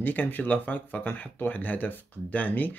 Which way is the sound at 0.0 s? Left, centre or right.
Left.